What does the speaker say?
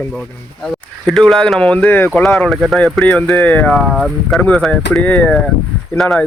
இட்டு விழாவுக்கு நம்ம வந்து கொள்ளக்காரவங்களை கேட்டோம், எப்படி வந்து கரும்பு விவசாயம் எப்படி என்னென்ன.